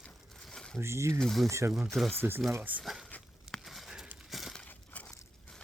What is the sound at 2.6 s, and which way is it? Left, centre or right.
Speech, right.